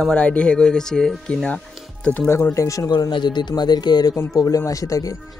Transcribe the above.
আমার ID hack হয়ে গেছে কি না। তো তোমরা কোনো টেনশন করো না, যদি তোমাদেরকে এরকম প্রবলেম আসে থাকে।